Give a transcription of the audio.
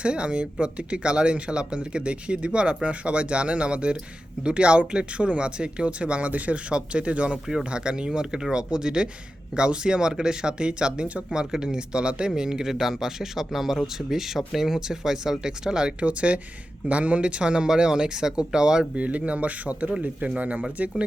আমি প্রত্যেকটি কালার ইনশাল্লাহ আপনাদেরকে দেখিয়ে দিব। আর আপনারা সবাই জানেন আমাদের দুটি আউটলেট শোরুম আছে। একটি হচ্ছে বাংলাদেশের সবচাইতে জনপ্রিয় ঢাকা নিউ মার্কেটের অপোজিটে গাউসিয়া মার্কেটের সাথেই চাঁদনি চক মার্কেটের নিচতলাতে মেইন গেটের ডান পাশে। শপ নাম্বার হচ্ছে 20, শপ নেম হচ্ছে ফয়সাল টেক্সটাইল। আরেকটি হচ্ছে ধানমন্ডি 6 নম্বরে অনেক স্যাকোপ tower, building number 17, লিফটের 9 নাম্বার। যে কোনো